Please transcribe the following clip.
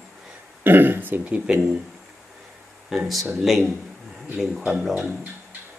สิ่งที่เป็น ส่วนเร่งความร้อน